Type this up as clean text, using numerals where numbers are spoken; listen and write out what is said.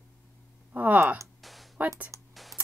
Ah, oh, what?